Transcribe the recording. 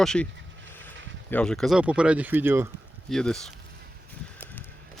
Хороший. Я вже казав в попередніх відео, є десь.